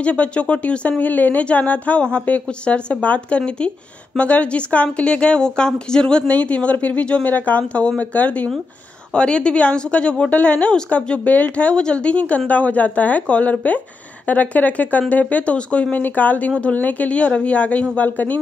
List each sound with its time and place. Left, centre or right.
0.0 s speech: left
16.0 s speech: left